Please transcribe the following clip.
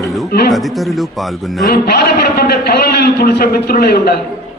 తదితరులు పాల్గొన్నారు. నువ్వు బాధపడుతుంటే కళ్ళ నీళ్ళు తుడిచే మిత్రులై ఉండాలి.